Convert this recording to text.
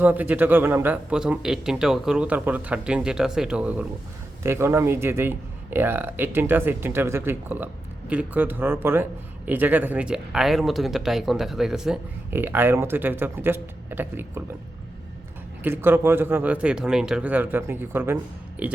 আপনি যেটা করবেন, আমরা প্রথম 18টা ওকে করবো, তারপরে 13 যেটা আছে এটা ওকে করবো। তো এই কারণে আমি যেই 18টা আছে 18টার ভিতরে ক্লিক করলাম। ক্লিক করে ধরার পরে এই জায়গায় দেখেন এই যে আয়ের মতো কিন্তু একটা আইকন দেখা যাইতেছে, এই আয়ের মতো এটার ভিতরে আপনি জাস্ট এটা ক্লিক করবেন। ক্লিক করার পরে যখন আপনার কাছে এই ধরনের ইন্টারফেস আসবে, আপনি কী করবেন, এই